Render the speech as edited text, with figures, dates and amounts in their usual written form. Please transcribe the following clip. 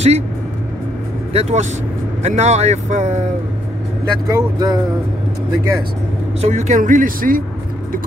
See, that was, and now I have let go the gas. So you can really see the